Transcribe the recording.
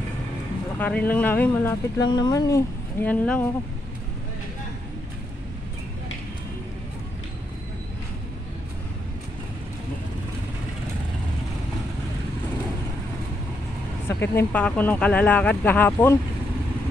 Lakarin lang namin, malapit lang naman eh. Ayan lang oh. Sakit na yung paa ko ng kalalakad kahapon.